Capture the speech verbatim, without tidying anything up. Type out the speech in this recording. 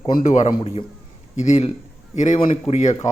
கொண்டு வர முடியும். இதில் இறைவனுக்குரிய.